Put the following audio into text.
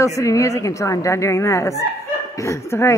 City Music until I'm done doing this. Sorry.